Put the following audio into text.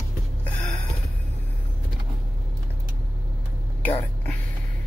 Got it.